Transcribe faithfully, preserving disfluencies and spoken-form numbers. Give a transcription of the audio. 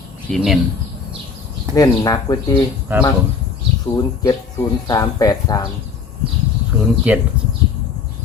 สีเน้น เน้นหนักไว้ที่ ครับผม ศูนย์เจ็ดศูนย์สามแปดสาม ศูนย์เจ็ด